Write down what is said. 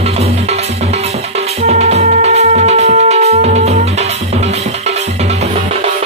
(no speech)